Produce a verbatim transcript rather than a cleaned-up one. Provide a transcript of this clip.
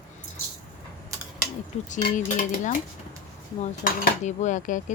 একটু চিনি দিয়ে দিলাম। মশলাগুলো দেবো একে একে।